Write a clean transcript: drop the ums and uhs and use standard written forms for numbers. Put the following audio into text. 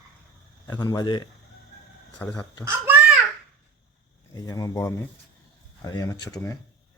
এখন বাজে 7:30। এই যে আমার বড় মেয়ে আর এই আমার ছোটো মেয়ে।